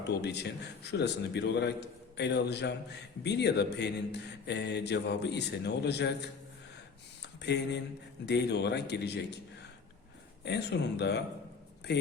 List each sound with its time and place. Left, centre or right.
0.1 s a man's voice: left
7.5 s a man's voice: left
10.4 s a man's voice: left